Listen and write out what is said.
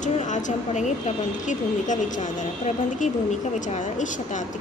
आज हम पढ़ेंगे प्रबंध की भूमिका विचारधारा। प्रबंध की भूमिका विचारधारा इस शताब्दी।